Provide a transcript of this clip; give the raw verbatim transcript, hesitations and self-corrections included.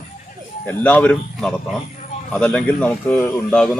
എല്ലാവരും നടത്തണം. അതല്ലെങ്കിൽ നമുക്ക് ഉണ്ടാകുന്ന.